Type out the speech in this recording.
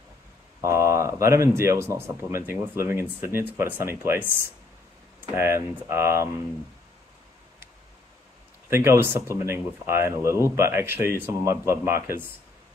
Vitamin D I was not supplementing with. Living in Sydney, it's quite a sunny place. And I think I was supplementing with iron a little, but actually some of my blood markers